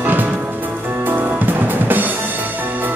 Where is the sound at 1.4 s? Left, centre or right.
Right.